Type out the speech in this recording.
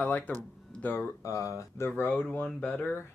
I like the Rode one better.